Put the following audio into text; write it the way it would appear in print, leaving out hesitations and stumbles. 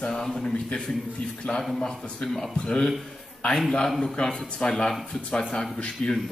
Da haben wir nämlich definitiv klar gemacht, dass wir im April ein Ladenlokal für zwei Tage bespielen.